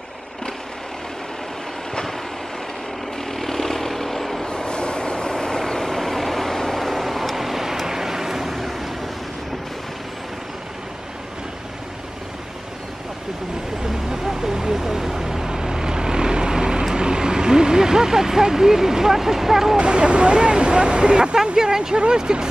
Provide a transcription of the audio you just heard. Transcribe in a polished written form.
Как ты думаешь, это медвежата или это... Медвежата отсадили 22 января и 23. А там, где раньше Ростик